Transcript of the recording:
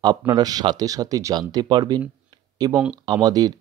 আপনারা সাথে সাথে জানতে পারবেন এবং আমাদের।